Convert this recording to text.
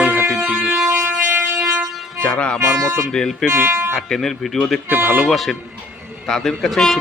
নৈহাটির দিকে। যারা আমার মতন রেলপ্রেমী আর ট্রেনের ভিডিও দেখতে ভালোবাসেন তাদের কাছেই।